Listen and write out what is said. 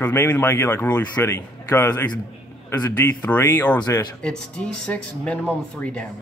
Because maybe they might get like really shitty. Because is it D3 or is it? It's D6 minimum 3 damage.